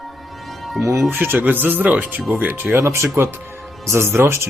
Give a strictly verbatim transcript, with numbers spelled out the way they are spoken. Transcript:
Komu się czegoś zazdrości, bo wiecie, ja na przykład zazdroszczę.